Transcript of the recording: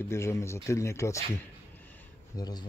Bierzemy za tylnie klocki. Zaraz.